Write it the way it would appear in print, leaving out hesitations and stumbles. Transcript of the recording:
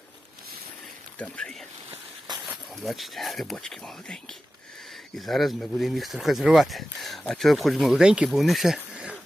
Там ще є. О, бачите, грибочки молоденькі. І зараз ми будемо їх трохи зривати. А чого хоч молоденькі, бо вони ще.